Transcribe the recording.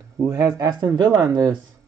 Who has Aston Villa in this?